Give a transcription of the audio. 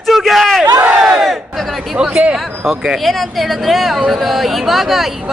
Okay. ಏನಂತ ಹೇಳಿದ್ರೆ, ಅವ್ರು ಇವಾಗ.